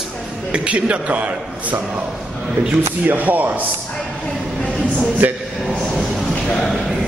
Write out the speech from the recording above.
A kindergarten somehow. And you see a horse that.